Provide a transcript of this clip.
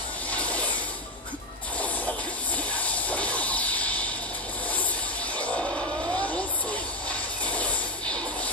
遅い。